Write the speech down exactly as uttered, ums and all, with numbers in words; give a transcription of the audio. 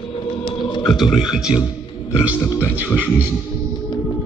Который хотел растоптать фашизм.